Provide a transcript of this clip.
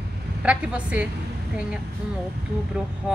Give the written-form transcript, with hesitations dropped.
Para que você tenha um outubro rosa.